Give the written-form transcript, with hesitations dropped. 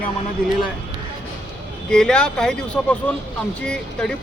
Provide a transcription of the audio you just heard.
आम्हाला दिलेला आहे. गेल्या काही दिवसापासून आमची तडी.